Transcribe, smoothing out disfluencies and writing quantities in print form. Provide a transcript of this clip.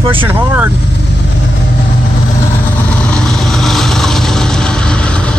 Pushing hard.